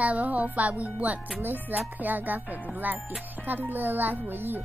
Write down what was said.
Have a whole five we want to listen up here. I got for the life. Got to live life with you.